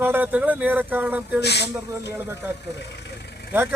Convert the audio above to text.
ಆಡಳಿತಗಳೇ ನೇರ ಕಾರಣ ಅಂತೇಳಿ ಈ ಸಂದರ್ಭದಲ್ಲಿ ಹೇಳಬೇಕಾಗ್ತದೆ. ಯಾಕೆ?